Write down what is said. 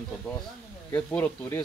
2, que es puro turismo.